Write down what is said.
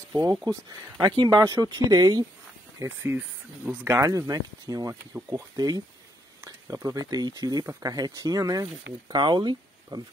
Poucos. Aqui embaixo eu tirei os galhos, né, que tinham aqui, que eu cortei. Eu aproveitei e tirei para ficar retinha, né, o caule, para não